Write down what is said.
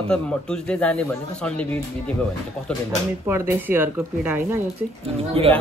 त ट्युजडे जाने भनेको सन्डे बितेको भने चाहिँ कस्तो डेन्जर। हामी परदेशीहरूको पीडा होइन यो चाहिँ।